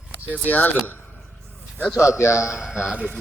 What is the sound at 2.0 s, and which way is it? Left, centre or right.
Speech, left.